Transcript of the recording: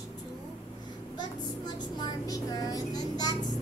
Too, but it's much more bigger than that.